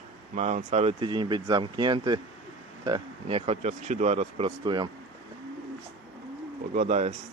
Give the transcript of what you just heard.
Mają cały tydzień być zamknięty. Te niech chociaż skrzydła rozprostują. Pogoda jest.